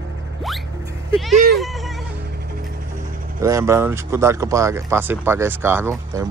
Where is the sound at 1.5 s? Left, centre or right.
Centre.